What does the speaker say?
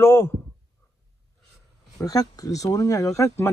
Lô. Rồi khác số nó nha, rồi khác.